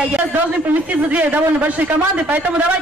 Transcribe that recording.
Должны поместиться две довольно большие команды, поэтому давайте.